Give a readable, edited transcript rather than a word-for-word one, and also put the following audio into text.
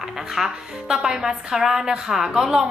นะคะ ต่อไปมาสคาร่านะคะ ก็ลอง